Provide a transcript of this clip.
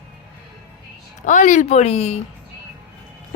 ও লীলপরি।